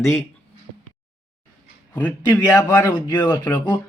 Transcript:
వృత్తి వ్యాపార ఉద్యోగస్తులకు.